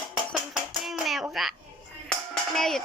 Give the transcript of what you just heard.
คนเขาแกล้งแมวอะ แมวอยู่